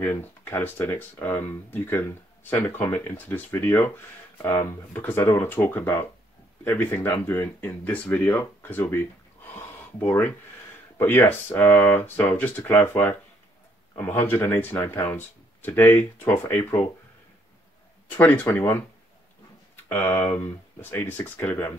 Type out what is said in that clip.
In calisthenics, you can send a comment into this video, because I don't want to talk about everything that I'm doing in this video because it'll be boring. But yes, so just to clarify, I'm 189 pounds today, 12th of April, 2021. That's 86 kilograms.